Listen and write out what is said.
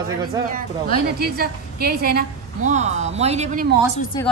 होइन, ठिक छ, केही छैन। मैले पनि महसुस चाहिँ।